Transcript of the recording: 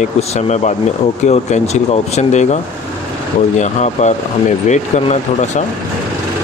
कुछ समय बाद में ओके और कैंसिल का ऑप्शन देगा और यहाँ पर हमें वेट करना है थोड़ा सा।